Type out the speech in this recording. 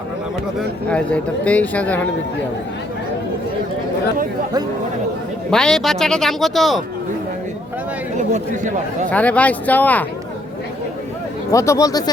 এই যে এটা 23,000 হলে বিক্রি হবে। ভাই, এই বাচ্চাটার দাম কত? 22.5 চাওয়া। কত বলতেছে?